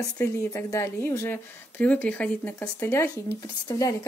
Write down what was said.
Костыли и так далее. И уже привыкли ходить на костылях и не представляли,